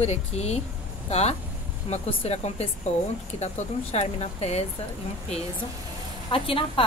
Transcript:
Aqui, tá? Uma costura com pesponto, que dá todo um charme na peça e um peso. Aqui na